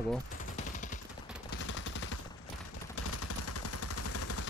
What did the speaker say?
Well.